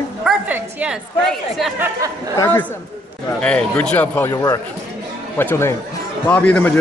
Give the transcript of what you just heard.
Perfect, yes, great. Thank you. Hey, good job for your work. What's your name? Bobby the Magician.